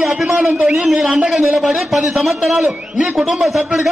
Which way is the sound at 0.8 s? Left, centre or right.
Centre.